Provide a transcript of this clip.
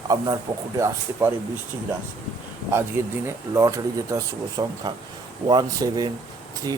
আপনার পকেটে আসতে পারে বৃশ্চিক রাশি। আজকের দিনে লটারি জেতার শুভ সংখ্যা 17 3।